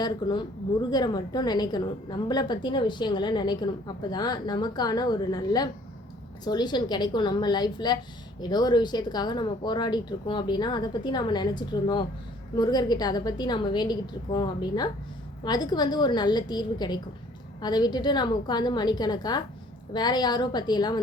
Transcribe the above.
இருக்கணும். முருகரை மட்டும் நினைக்கணும். நம்மளை பற்றின விஷயங்களை நினைக்கணும். அப்போ தான் நமக்கான ஒரு நல்ல சொல்யூஷன் கிடைக்கும். நம்ம லைஃப்பில் ஏதோ ஒரு விஷயத்துக்காக நம்ம போராடிட்டு இருக்கோம் அப்படின்னா அதை பற்றி நம்ம நினச்சிட்டு இருந்தோம், முருகர்கிட்ட அதை பற்றி நம்ம வேண்டிக்கிட்டு இருக்கோம் அப்படின்னா அதுக்கு வந்து ஒரு நல்ல தீர்வு கிடைக்கும். அதை விட்டுட்டு நம்ம உட்காந்து மணிக்கணக்காக வேறு யாரோ பற்றியெல்லாம்.